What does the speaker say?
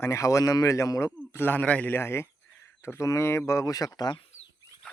आणि हवा न मिळाल्यामुळं लहान राहिलेले आहे. तर तुम्ही बघू शकता.